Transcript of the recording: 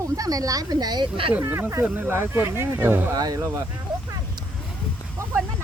ทั้งหลายๆ ปานใด มาเชิญก็มาเชิญหลายๆ คนนี่ จังบ่อายแล้วว่า ของเพิ่นมัน